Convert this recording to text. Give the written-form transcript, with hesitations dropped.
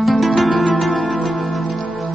(no speech)